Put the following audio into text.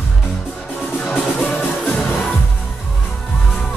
(no speech)